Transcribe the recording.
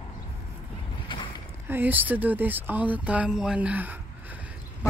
I used to do this all the time when